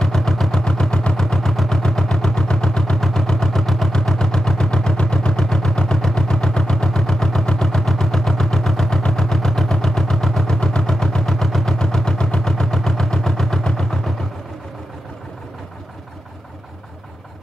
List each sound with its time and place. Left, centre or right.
0.0 s vehicle: centre
1.2 s vehicle: centre